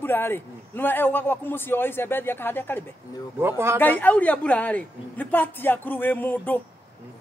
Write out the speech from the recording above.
Mbura rĩ, nĩwe egũka gwaku mũciĩ oe icembe athiĩ akahande akarĩme. Nĩwakũhanda. Ngai auria mbura rĩ, nĩ pati yaku rĩu wĩ mũndũ.